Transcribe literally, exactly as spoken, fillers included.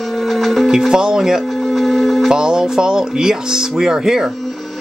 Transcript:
Keep following it. Follow, follow. Yes, we are here.